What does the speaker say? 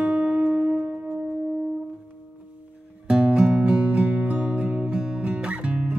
(no speech)